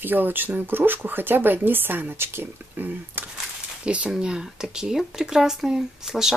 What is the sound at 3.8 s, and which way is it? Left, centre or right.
Speech, centre.